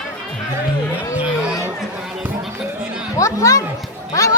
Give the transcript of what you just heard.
เร็วครับยาวขึ้นมาเลยครับวัดกันที่หน้า โอ๊ตเพื่อนไป